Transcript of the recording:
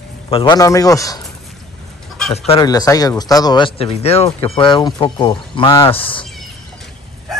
Pues bueno, amigos, espero y les haya gustado este video, que fue un poco más.